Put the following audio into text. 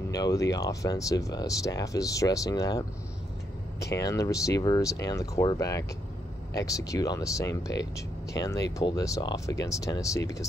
Know the offensive staff is stressing that. Can the receivers and the quarterback execute on the same page? Can they pull this off against Tennessee? Because